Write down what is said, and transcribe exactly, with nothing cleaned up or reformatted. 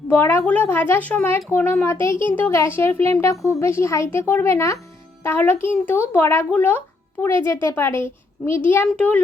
বড়াগুলো ভাজার সময় কোনো মতেই কিন্তু গ্যাসের ফ্লেমটা খুব বেশি হাইতে করবে না, তাহলে কিন্তু বড়াগুলো পুড়ে যেতে পারে। Medium to.